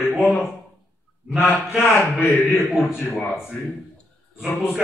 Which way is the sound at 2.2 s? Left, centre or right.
Left.